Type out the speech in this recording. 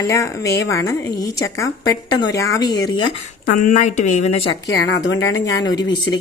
നല്ല വേവാണ്. ഈ ചക്ക പെട്ടെന്ന് ഒരാവി ഏറിയ നന്നായിട്ട് വേവുന്ന ചക്കയാണ്. അതുകൊണ്ടാണ് ഞാൻ ഒരു വിസിൽ.